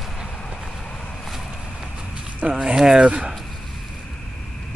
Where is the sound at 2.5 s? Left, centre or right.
Right.